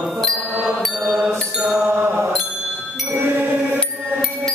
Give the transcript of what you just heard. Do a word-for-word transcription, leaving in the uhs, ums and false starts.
Above the sky.